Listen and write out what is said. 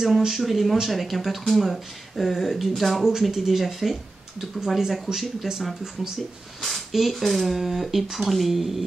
Emmanchures et les manches avec un patron d'un haut que je m'étais déjà fait, donc pour pouvoir les accrocher, donc là c'est un peu froncé. Et pour les.